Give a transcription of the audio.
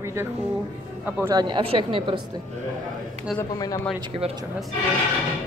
Výdechu a pořádně. A všechny prsty. Nezapomeň na maličky, Verčo, hezky.